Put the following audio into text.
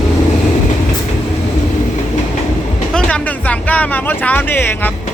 เพิ่งทำ139มาเมื่อเช้านี่เองครับ